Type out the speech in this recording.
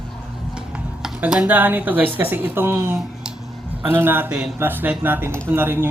Kagandahan nito guys kasi itong ano natin, flashlight natin, ito na rin yung